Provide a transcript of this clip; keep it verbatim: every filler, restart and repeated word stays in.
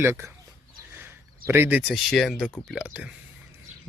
Прийдеться ще докупляти.